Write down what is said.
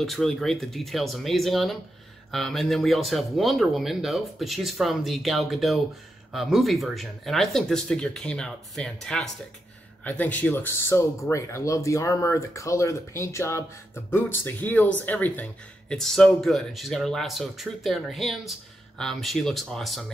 Looks really great. The detail's amazing on him. And then we also have Wonder Woman, though, but she's from the Gal Gadot movie version. And I think this figure came out fantastic. I think she looks so great. I love the armor, the color, the paint job, the boots, the heels, everything. It's so good. And she's got her lasso of truth there in her hands. She looks awesome.